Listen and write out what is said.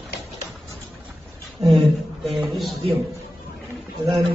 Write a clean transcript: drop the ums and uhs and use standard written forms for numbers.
第理事长，咱。